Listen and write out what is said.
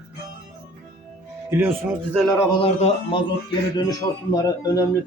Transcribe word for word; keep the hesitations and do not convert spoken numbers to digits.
Biliyorsunuz dizel arabalarda mazot geri dönüş hortumları önemli.